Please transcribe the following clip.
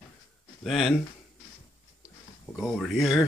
Then we'll go over here.